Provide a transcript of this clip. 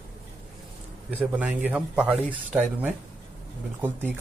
इसे बनाएंगे हम पहाड़ी स्टाइल में, बिल्कुल तीखा।